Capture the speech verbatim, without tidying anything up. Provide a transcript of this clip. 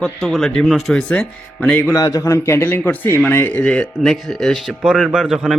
কতগুলো ডিম নষ্ট হয়েছে। মানে এগুলা যখন আমি ক্যান্ডেলিং করছি, মানে এই যে নেক্সট পরের বার যখন আমি।